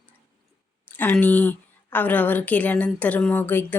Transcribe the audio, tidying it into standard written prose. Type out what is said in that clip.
आणि आवरावर केल्यानंतर मग एकदम.